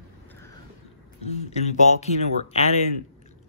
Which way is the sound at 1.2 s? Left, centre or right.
Centre.